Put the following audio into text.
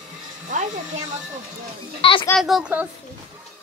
Why is your camera so blurry? I just gotta go closer.